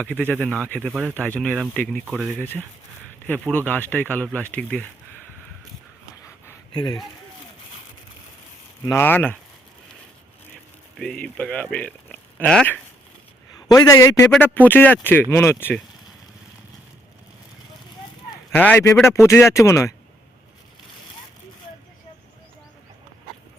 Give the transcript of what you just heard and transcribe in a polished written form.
পাখিতে যাতে না খেতে পারে তাই জন্য এরম টেকনিক করে রেখেছে, ঠিক আছে। পুরো গাছটাই কালো প্লাস্টিক দিয়ে, ঠিক আছে। না না, হ্যাঁ ওই দেখ, এই পেঁপেটা পচে যাচ্ছে মনে হচ্ছে। হ্যাঁ, এই পেঁপেটা পচে যাচ্ছে মনে হয়।